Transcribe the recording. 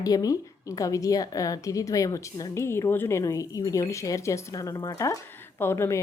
పాడ్యమి ఇంకా విధియ తిథిద్వయం వచ్చిందండి. ఈరోజు నేను ఈ వీడియోని షేర్ చేస్తున్నాను అనమాట. పౌర్ణమి.